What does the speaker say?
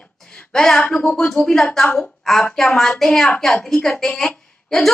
Well, आप लोगों को जो भी लगता हो, आप क्या मानते हैं, आप क्या अग्री करते हैं या जो।